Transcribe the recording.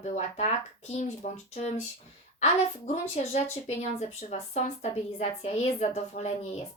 Była, tak? Kimś bądź czymś, ale w gruncie rzeczy pieniądze przy Was są, stabilizacja jest, zadowolenie jest.